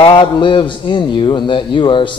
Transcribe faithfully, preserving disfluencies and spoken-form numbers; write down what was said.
God lives in you and that you are